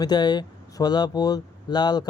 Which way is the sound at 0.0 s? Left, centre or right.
Centre.